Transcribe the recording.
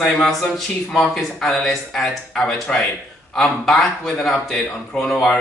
I'm Aslam, Chief Market Analyst at AvaTrade. I'm back with an update on coronavirus.